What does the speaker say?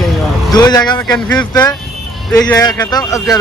दो जगह में कंफ्यूज थे, एक जगह खत्म, अब।